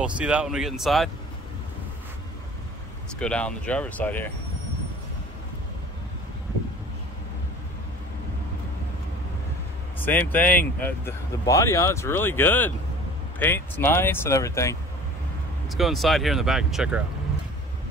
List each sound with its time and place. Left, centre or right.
0.0 s speech: centre
3.2 s speech: centre
10.0 s speech: centre